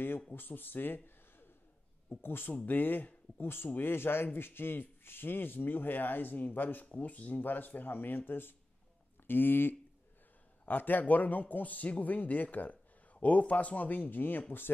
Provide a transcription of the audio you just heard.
O curso C, o curso D, o curso E, já investi X mil reais em vários cursos, em várias ferramentas e até agora eu não consigo vender, cara. Ou eu faço uma vendinha por